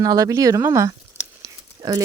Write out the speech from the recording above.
Alabiliyorum ama öyle.